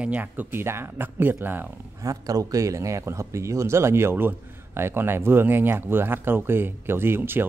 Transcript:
Nhạc cực kỳ đã, đặc biệt là hát karaoke là nghe còn hợp lý hơn rất là nhiều luôn. Đấy, con này vừa nghe nhạc vừa hát karaoke kiểu gì cũng chiều.